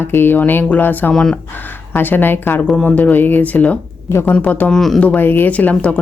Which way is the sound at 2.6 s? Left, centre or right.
Left.